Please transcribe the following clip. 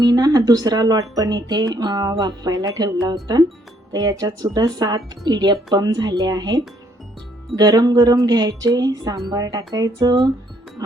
मी ना हा दुसरा लॉट पण इथे वाफवायला ठेवला होता, तर याच्यातसुद्धा 7 इडियप्पम झाले आहेत. गरम गरम घ्यायचे, सांबार टाकायचं.